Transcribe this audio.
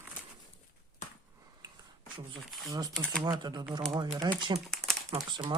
Щоб застосувати до дорогої речі максимально.